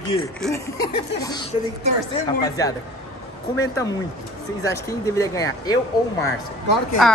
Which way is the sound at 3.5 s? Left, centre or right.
Centre.